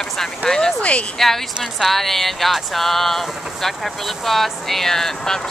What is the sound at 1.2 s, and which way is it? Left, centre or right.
Speech, centre.